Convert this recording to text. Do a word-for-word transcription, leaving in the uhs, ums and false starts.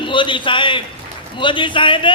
મોદી સાહેબ, મોદી સાહેબે.